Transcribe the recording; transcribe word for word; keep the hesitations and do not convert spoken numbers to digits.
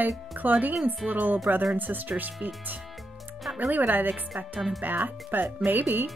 Clawdeen's little brother and sister's feet. Not really what I'd expect on a bat, but maybe.